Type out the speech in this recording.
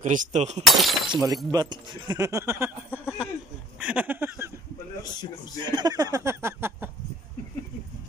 Kristo. Sumalikbat.